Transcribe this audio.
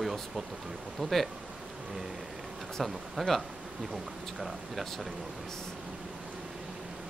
葉スポットということで、たくさんの方が日本各地からいらっしゃるようです。